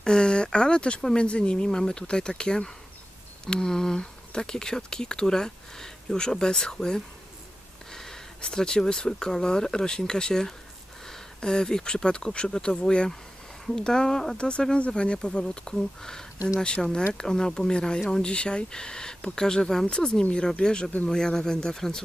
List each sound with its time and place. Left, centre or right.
0.0 s speech: centre
7.9 s a sound: centre
8.4 s speech: centre
14.3 s speech: left